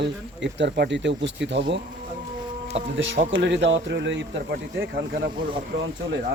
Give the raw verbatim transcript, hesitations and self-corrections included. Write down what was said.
ইফতার পার্টিতে উপস্থিত হব। আপনাদের সকলেরই দাওয়াত রইল ইফতার পার্টিতে। খানখানাপুর অত্র অঞ্চলের।